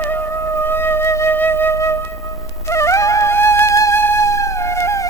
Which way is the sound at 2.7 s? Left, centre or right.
Left.